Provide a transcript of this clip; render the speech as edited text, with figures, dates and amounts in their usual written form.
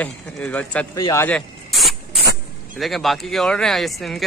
छत पे ही आ जाए। लेकिन बाकी के उड़ रहे हैं, इनके।